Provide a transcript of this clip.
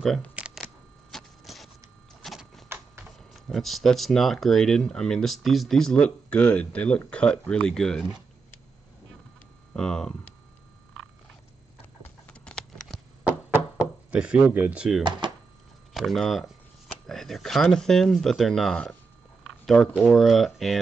Okay. That's not graded. I mean, these look good. They look cut really good. They feel good too. They're not, they're kind of thin, but they're not. Dark Aura and